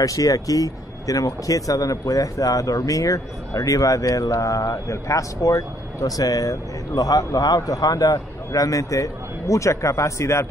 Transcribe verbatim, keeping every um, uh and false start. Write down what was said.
García aquí tenemos kits a donde puedes uh, dormir arriba del, uh, del Passport. Entonces, los, los autos Honda realmente mucha capacidad.